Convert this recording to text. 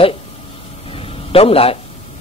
Tóm lại.